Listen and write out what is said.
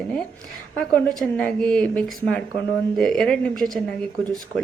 ಹಾಕ್ಕೊಂಡು ಚೆನ್ನಾಗಿ ಮಿಕ್ಸ್ ಮಾಡಿಕೊಂಡು ಒಂದು 2 ನಿಮಿಷ ಚೆನ್ನಾಗಿ ಕುದಿಸ್ಕೊಳ್ಳಿ.